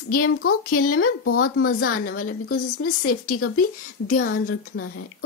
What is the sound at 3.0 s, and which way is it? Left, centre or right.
Speech, left.